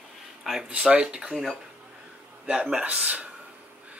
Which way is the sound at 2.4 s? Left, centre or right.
Centre.